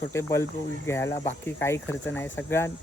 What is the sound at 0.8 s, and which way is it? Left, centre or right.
Speech, centre.